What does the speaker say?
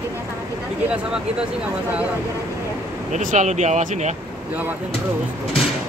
Bikinnya sama kita sih nggak masalah. Jadi selalu diawasin ya? Diawasin terus.